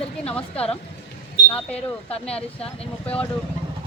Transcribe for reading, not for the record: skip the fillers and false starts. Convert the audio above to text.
అందరికీ నమస్కారం. నా పేరు కర్ణ హరీష. నేను 30 వార్డు.